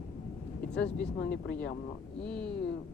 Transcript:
І це, звісно, неприємно. І